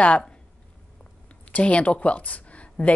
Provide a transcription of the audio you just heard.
Up to handle quilts. They